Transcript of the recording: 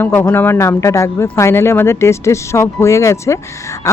কখন আমার নামটা ডাকবে। ফাইনালি আমাদের টেস্ট টেস্ট সব হয়ে গেছে।